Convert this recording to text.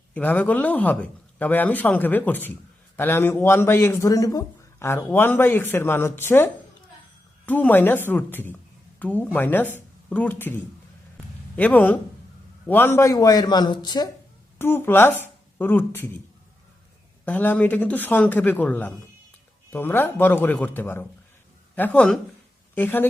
এভাবে করলেও হবে, তবে আমি সংক্ষেপে করছি। তাহলে আমি one by x ধরে নিব, আর ওয়ান বাই এক্সের মান হচ্ছে two minus root three, two minus root three, এবং ওয়ান বাই ওয়াইয়ের মান হচ্ছে two plus root three. তাহলে আমি এটা কিন্তু সংক্ষেপে করলাম, তোমরা বড় করে করতে পারো। এখন এখানে।